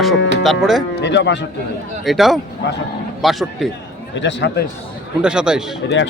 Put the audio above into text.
62। তারপরে? এটা 62। এটাও 62। 62। এটা 27। কোনটা 27? এটা।